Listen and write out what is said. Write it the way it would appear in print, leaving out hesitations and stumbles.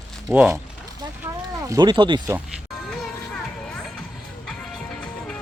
우와. 나 갈래. 놀이터도 있어.